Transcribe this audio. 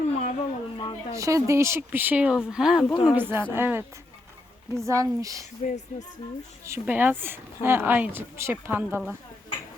Mavi alalım, mavi daha Şöyle değişik bir şey oldu. Ha, bu mu güzel? Daha güzel. Evet. Güzelmiş. Şu beyaz nasılmış? Şu beyaz. He, ayıcık bir şey, pandalı.